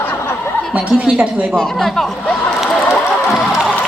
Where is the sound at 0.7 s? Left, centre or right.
Centre.